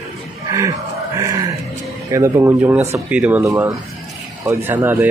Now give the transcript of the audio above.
Karena pengunjungnya sepi teman-teman. Kalau di sana ada.